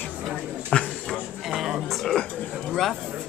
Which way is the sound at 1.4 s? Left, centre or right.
Centre.